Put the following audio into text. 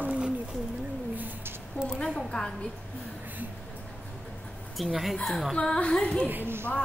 ตรงนี้นี่ภูมิมานั่งตรงนี้ ภูมิมึงนั่งตรงกลางดิ จริงเหรอให้จริงเหรอ ไม่เป็นบ้า